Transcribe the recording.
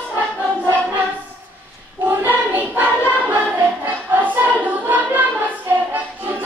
Petons al nas. Un amic per la mà dreta, el saludo amb la mà esquerra. Junts.